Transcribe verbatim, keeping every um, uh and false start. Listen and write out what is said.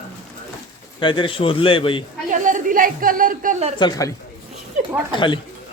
काहीतरी शोधलंय बाई. कलर दिलाय, कलर कलर. चल खाली खाली.